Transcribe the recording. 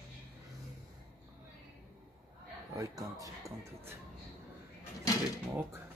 Daai kant kan dit trek maak.